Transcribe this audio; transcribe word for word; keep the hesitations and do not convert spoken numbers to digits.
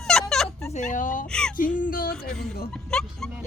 드세요. 긴 거, 짧은 거.